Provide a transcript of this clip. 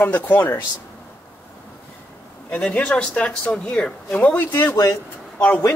From the corners. And then here's our stackstone here. And what we did with our